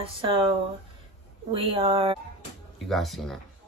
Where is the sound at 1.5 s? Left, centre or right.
Centre.